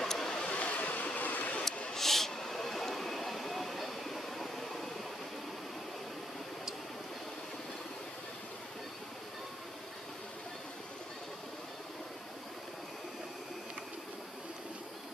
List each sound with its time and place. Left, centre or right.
0.0 s waves: centre
0.3 s vehicle: left
2.0 s vehicle: centre